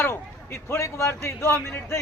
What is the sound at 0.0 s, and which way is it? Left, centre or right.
A man's voice, left.